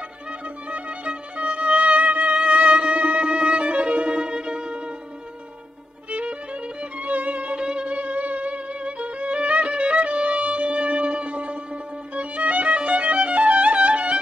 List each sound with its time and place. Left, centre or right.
0.7 s music: right
6.8 s music: right
7.5 s music: right
12.2 s violin: right